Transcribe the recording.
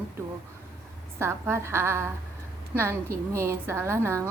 Sabbadā. Natthi me saraṇaṃ